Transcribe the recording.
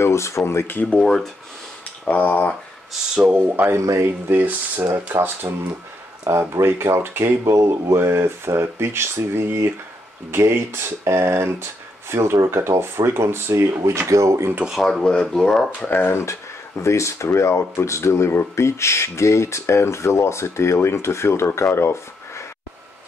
From the keyboard. So I made this custom breakout cable with pitch CV, gate and filter cutoff frequency, which go into hardware blueARP, and these three outputs deliver pitch, gate and velocity linked to filter cutoff.